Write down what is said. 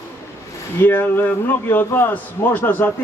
Jer mnogi od vas možda.